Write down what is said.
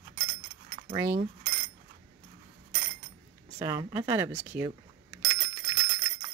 Ring. So I thought it was cute.